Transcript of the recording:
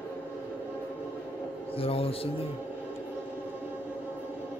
Is that all that's in there?